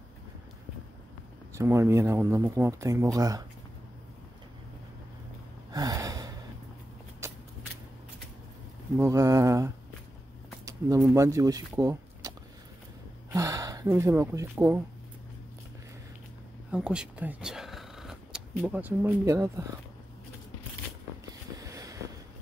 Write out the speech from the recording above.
정말 미안하고 너무 고맙다, 행복아. 뭐가 너무 만지고 싶고, 냄새 맡고 싶고 안고 싶다 진짜. 뭐가 정말 미안하다.